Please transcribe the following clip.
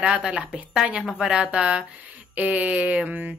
Baratas, las pestañas más baratas.